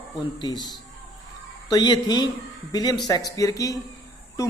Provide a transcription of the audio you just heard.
29। तो ये थी विलियम शेक्सपियर की टू।